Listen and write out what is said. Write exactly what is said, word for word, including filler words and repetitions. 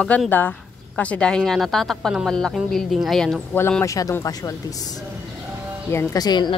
Maganda kasi dahil nga natatakpan ng malalaking building, ayan, walang masyadong casualties. Yan, kasi.